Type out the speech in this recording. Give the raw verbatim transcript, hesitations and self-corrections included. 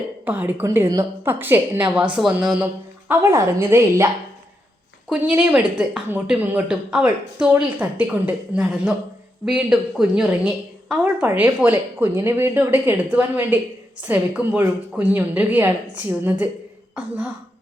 പാടിക്കൊണ്ടിരുന്നു. പക്ഷേ നവാസ് വന്നതൊന്നും അവൾ അറിഞ്ഞതേയില്ല. കുഞ്ഞിനെയും എടുത്ത് അങ്ങോട്ടും ഇങ്ങോട്ടും അവൾ തോളിൽ തട്ടിക്കൊണ്ട് നടന്നു. വീണ്ടും കുഞ്ഞുറങ്ങി. അവൾ പഴയ പോലെ കുഞ്ഞിനെ വീണ്ടും അവിടെ കെടുത്തുവാൻ വേണ്ടി ശ്രമിക്കുമ്പോഴും കുഞ്ഞുണരുകയാണ് ചെയ്യുന്നത്. അല്ലാ.